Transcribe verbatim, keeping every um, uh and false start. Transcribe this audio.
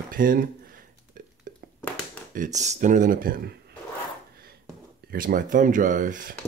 A pin. It's thinner than a pin. Here's my thumb drive.